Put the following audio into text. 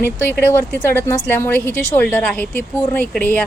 आणि तो इकडे वरती चढत नसल्यामुळे ही जी शोल्डर आहे ती पूर्ण इकडे या.